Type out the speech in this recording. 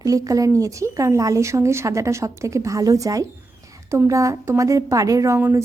Acrylic colour নিয়েছি, কারণ লালের সঙ্গে সাদাটা সব থেকে ভালো যায়। তোমরা তোমাদের পাড়ের রং অনুযায়ী।